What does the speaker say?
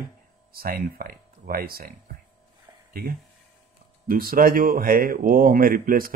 sine phi, y sine phi, ठीक है। दूसरा जो है वो हमें रिप्लेस।